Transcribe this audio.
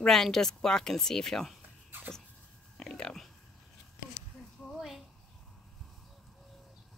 Run, just walk and see if he'll. There you go. Good boy.